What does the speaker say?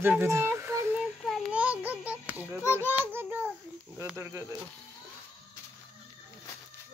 Gudur gudur. Gudur gudur.